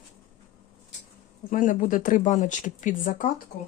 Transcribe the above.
В мене буде три баночки під закатку.